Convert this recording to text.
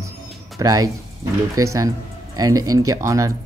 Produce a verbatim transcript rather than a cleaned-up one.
Price, location and इनके honour.